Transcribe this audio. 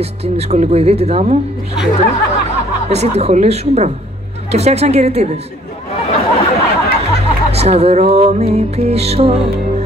Την σκολικοειδίτιδά μου, εσύ τη χολή σου, μπράβο. Και φτιάξαν και ρητίδες. Σαν δρόμοι πίσω.